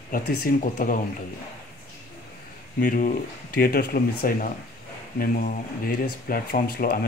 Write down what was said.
ప్రతి సీన్ కొత్తగా ఉంటుంది. మీరు థియేటర్స్లో మిస్ అయినా మేము వేరియస్ ప్లాట్ఫామ్స్లో.